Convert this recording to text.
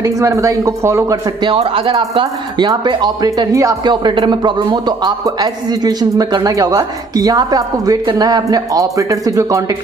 Settings मैंने बताई इनको फॉलो कर सकते हैं। और अगर आपका यहाँ पे ऑपरेटर ही आपके ऑपरेटर में प्रॉब्लम हो तो आपको ऐसी सिचुएशंस में करना क्या होगा कि यहाँ पे आपको वेट करना है अपने ऑपरेटर से जो कॉन्टेक्ट।